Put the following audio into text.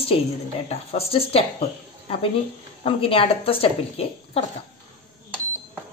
Stage ഇതിന്റെ കേട്ടോ, first step. അപ്പം ഇനി നമുക്കിനി അടുത്ത സ്റ്റെപ്പിലേക്ക് കടക്കാം.